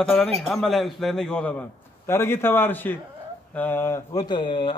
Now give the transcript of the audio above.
Masalan, hammalaring ustlaringda yozaman. Дорогие товарищи, вот.